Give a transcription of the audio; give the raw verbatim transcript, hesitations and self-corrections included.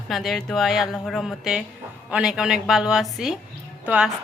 আপনাদের দোয়ায় আল্লাহর রহমতে অনেক অনেক ভালো আছি। তো আজ।